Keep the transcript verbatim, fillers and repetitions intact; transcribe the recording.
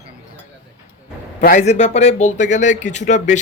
প্রাইজের ব্যাপারে বলতে গেলে কিছুটা বেশি।